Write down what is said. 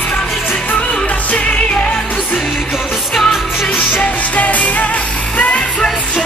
Sprawdzić, czy uda się je muzyką, czy skończy się źle. Bez łez.